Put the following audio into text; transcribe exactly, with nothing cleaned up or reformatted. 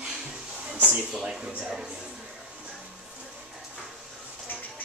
Let's see if the light goes out again.